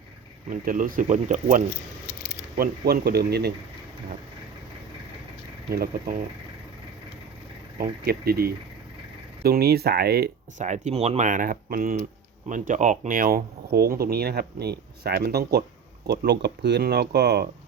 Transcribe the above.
มันจะรู้สึกว่ามันจะอ้วน อ้วนอ้วนกว่าเดิมนิดนึงนะครับ นี่เราก็ต้องเก็บดีๆ ตรงนี้สายที่ม้วนมานะครับ มันจะออกแนวโค้งตรงนี้นะครับ นี่สายมันต้องกดลงกับพื้นแล้วก็